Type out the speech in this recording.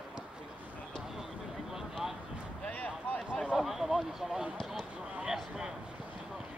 Come on, come on. Yes.